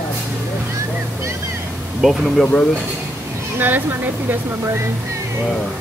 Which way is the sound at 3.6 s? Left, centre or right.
Right.